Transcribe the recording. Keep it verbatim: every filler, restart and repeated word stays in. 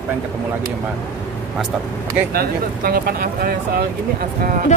Pengen ketemu lagi sama Master. Oke, Nah, itu tanggapan uh, soal ini uh,